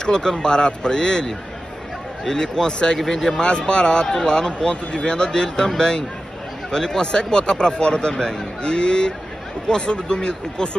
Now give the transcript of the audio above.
Colocando barato para ele, ele consegue vender mais barato lá no ponto de venda dele também. Então ele consegue botar para fora também. E o consumidor